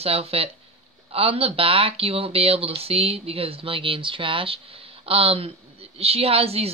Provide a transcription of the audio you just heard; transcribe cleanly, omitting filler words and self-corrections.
Outfit. On the back, you won't be able to see because my game's trash. She has these